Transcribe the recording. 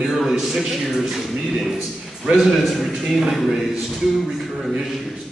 Nearly 6 years of meetings, residents routinely raised two recurring issues.